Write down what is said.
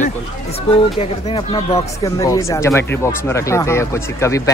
इसको क्या करते हैं अपना बॉक्स के अंदर ये डाल ज्योमेट्री बॉक्स में रख लेते हैं कुछ, कभी।